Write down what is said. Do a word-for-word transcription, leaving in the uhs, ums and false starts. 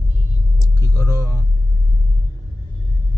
কি করো?